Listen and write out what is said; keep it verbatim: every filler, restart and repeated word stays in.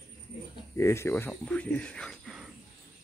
Jai Shiva Shambhu, Jai Shiva.